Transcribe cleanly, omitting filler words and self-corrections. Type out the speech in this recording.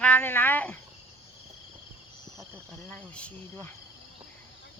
Nqa li lawm. Koj tuaj pais laij ua si dua.